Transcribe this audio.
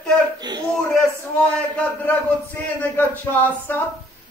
Ure svojega dragocenega časa.